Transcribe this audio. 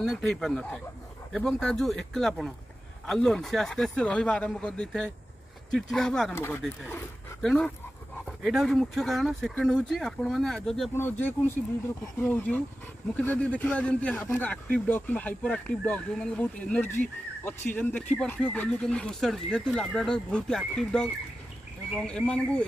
Connect ହେଇପାରିନଥାଏ ଏବଂ ତାର ଯେଉଁ ଏକଲାପଣ, ଆଲୋନ୍, ସେ ଆସ୍ତେ ଆସ୍ତେ ରହିବା ଆରମ୍ଭ କରିଦେଇଥାଏ, ଚିଡ଼ଚିଡ଼ା ହେବା ଆରମ୍ଭ କରିଦେଇଥାଏ। ତେଣୁ ଏଇଟା ହେଉଛି ମୁଖ୍ୟ କାରଣ। ସେକେଣ୍ଡ ହେଉଛି, ଆପଣମାନେ ଯଦି ଆପଣ ଯେକୌଣସି ବ୍ରିଡ଼ର କୁକୁର ହେଉଛି ହଉ, ମୁଖ୍ୟତଃ ଯଦି ଦେଖିବା ଯେମିତି ଆପଣଙ୍କ ଆକ୍ଟିଭ୍ ଡଗ୍ କିମ୍ବା hyper active dog, ଯେଉଁମାନଙ୍କ ବହୁତ ଏନର୍ଜି ଅଛି, ଯେମିତି ଦେଖିପାରୁଥିବେ ଗୋଲୁ କେମିତି ଘୋଷାଡ଼ୁଛି। ଯେହେତୁ ଲାବ୍ରାଡର ବହୁତ ଆକ୍ଟିଭ୍ ଡଗ୍ ଏବଂ ଏମାନଙ୍କୁ।